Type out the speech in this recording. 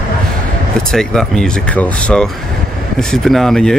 The Take That musical. So this is Banana U.